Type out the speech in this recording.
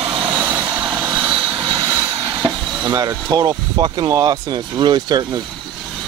I'm at a total fucking loss, and it's really starting to